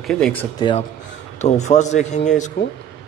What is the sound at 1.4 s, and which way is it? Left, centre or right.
Speech, left.